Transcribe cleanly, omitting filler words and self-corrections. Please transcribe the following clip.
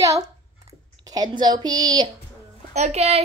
Show. Kenzo P. Okay.